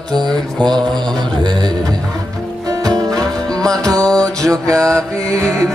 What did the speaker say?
Il cuore, ma tu giocavi.